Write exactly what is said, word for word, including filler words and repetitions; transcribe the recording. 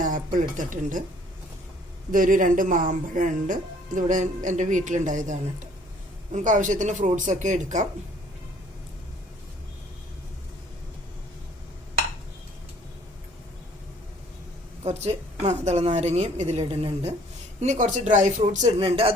Apple എടുത്തിട്ടുണ്ട്. ഇതൊരു രണ്ട് മാമ്പഴമുണ്ട്. ഇതിവിടെ എന്റെ വീട്ടിലുണ്ടായതാണ് കേട്ടോ. നമുക്ക് ആവശ്യത്തിന് ഫ്രൂട്ട്സൊക്കെ എടുക്കാം. കുറച്ച് മാതള നാരങ്ങയും ഇതിലിടുന്നുണ്ട്. ഇനി കുറച്ച് ഡ്രൈ ഫ്രൂട്ട്സ് ഇടുന്നുണ്ട്. അത്.